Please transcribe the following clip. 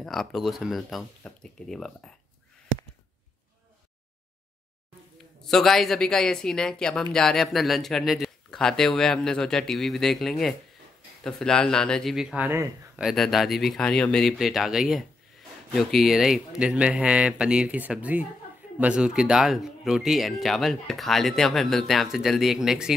आप लोगों से मिलता हूँ, तब तक के लिए bye bye. So guys अभी का ये सीन है कि अब हम जा रहे हैं अपना लंच करने। खाते हुए हमने सोचा टीवी भी देख लेंगे, तो फिलहाल नाना जी भी खा रहे हैं और इधर दादी भी खा रही है और मेरी प्लेट आ गई है जो कि ये रही, जिसमें है पनीर की सब्ज़ी, मसूर की दाल, रोटी एंड चावल। खा लेते हैं और फिर मिलते हैं आपसे जल्दी एक नेक्स्ट सीन।